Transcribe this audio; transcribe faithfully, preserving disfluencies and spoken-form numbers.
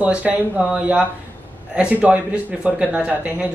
First time या ऐसी toy breeds prefer करना चाहते हैं।